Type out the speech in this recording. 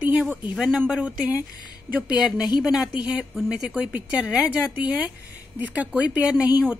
हैं वो even number होते हैं, जो पेयर नहीं बनाती है उनमें से कोई पिक्चर रह जाती है जिसका कोई पेयर नहीं होता।